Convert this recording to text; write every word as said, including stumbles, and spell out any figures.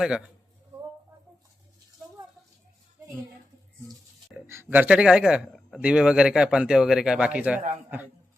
आहे का? घरच्या ठीक आहे का दिवे वगैरे काय, पंत्या वगैरे काय बाकीचा?